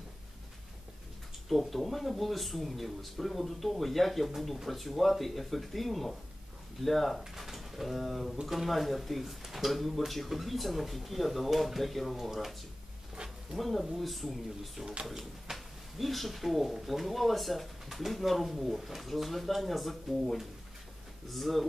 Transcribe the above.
Тобто у мене були сумніви з приводу того, як я буду працювати ефективно для виконання тих передвиборчих обіцянок, які я давав для кіровоградців. У мене були сумніви з цього приводу. Більше того, планувалася плідна робота з розглядання законів, з